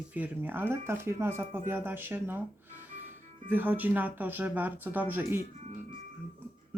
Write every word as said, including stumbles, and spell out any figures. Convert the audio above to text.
Firmie, ale ta firma zapowiada się, no, wychodzi na to, że bardzo dobrze i.